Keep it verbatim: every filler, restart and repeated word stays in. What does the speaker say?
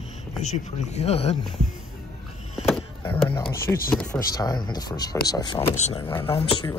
Usually pretty good. Nightmare on Elm Street is the first time, the first place I found this Nightmare on Elm Street.